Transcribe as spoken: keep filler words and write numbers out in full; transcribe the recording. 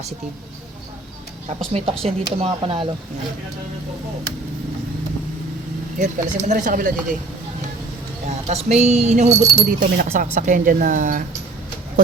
Positive. Tapos may toxin dito mga panalo. Yan. Yan, kalasin mo na rin sa kabila, J J. Yan. Tapos may hinuhugot mo dito, may nakasaksak yan dyan na.